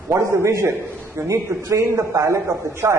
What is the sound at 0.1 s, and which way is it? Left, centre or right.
A man's voice, right.